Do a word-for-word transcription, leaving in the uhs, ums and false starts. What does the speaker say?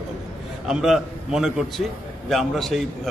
আমরা মনে করছি যে আমরা সেই।